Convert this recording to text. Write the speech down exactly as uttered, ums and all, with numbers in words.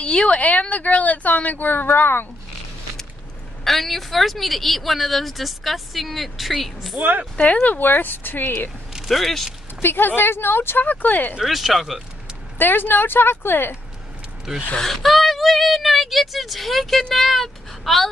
You and the girl at Sonic were wrong. And you forced me to eat one of those disgusting treats. What? They're the worst treat. There is. oh. Because there's no chocolate. There is chocolate. There's no chocolate. There is chocolate. I win! I get to take a nap. All